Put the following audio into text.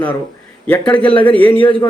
ఎక్కడికి వెళ్ళినా కానీ ఏ నియోజకవర్గం.